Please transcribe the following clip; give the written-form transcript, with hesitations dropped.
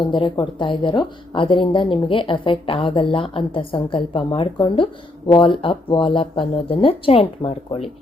ತೊಂದರೆ ಕೊಡ್ತಾ ಇದ್ದಾರೋ ಅದರಿಂದ ನಿಮಗೆ ಎಫೆಕ್ಟ್ ಆಗಲ್ಲ ಅಂತ ಸಂಕಲ್ಪ ಮಾಡಿಕೊಂಡು wall up, wall up ಅನ್ನೋದನ್ನು ಚಾಂಟ್ ಮಾಡ್ಕೊಳ್ಳಿ.